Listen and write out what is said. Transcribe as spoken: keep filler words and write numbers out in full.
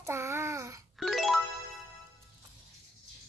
จ้า